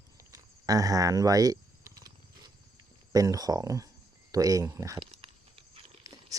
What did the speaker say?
อาหารไว้ เป็นของ ตัวเองนะครับ